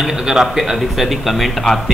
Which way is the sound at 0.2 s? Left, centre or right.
Centre.